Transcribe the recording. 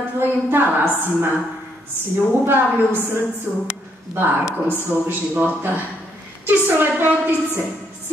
Tvojim talasima, s ljubavlju u srcu, barkom svog života. Ti su lepotice.